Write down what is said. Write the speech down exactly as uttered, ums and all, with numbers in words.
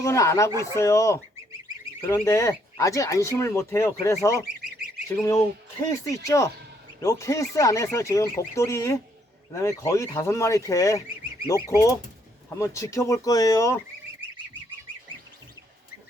안 하고 있어요. 그런데 아직 안심을 못해요. 그래서 지금 요 케이스 있죠? 요 케이스 안에서 지금 복돌이 그 다음에 거의 다섯 마리 이렇게 놓고 한번 지켜볼 거예요.